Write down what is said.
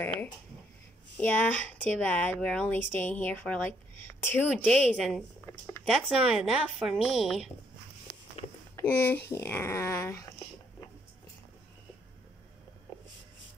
Yeah, too bad. We're only staying here for like 2 days and that's not enough for me. Yeah.